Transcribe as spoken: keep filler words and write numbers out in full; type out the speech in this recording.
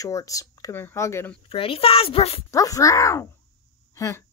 Shorts. Come here, I'll get him. Freddy Fazbear! Huh.